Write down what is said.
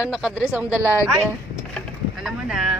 Nakadress ang dalaga. Ay, alam mo na.